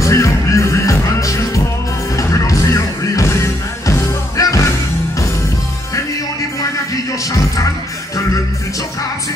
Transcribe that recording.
See a real, real man she want. You don't see a real, real man. Yeah, man. Any only boy that give you short hand, tell them it's your.